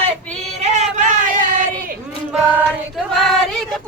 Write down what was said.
पीरे बायरी बारीक बारीक.